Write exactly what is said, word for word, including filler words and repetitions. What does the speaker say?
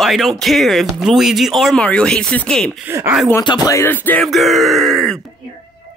I don't care if Luigi or Mario hates this game. I want to play this damn game!